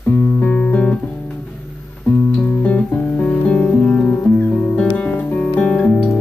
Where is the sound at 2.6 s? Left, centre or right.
Left.